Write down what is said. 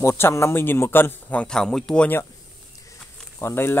150.000 một cân hoàng thảo môi tua nhá. Còn đây là.